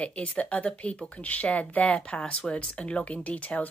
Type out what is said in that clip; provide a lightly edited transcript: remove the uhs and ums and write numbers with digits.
Is that other people can share their passwords and login details.